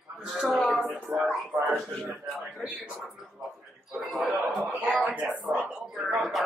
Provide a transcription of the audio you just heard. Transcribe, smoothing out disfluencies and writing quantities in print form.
I want to sneak over.